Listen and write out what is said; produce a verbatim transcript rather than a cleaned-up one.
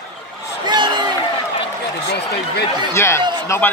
The bus stays vacant. Yeah, nobody.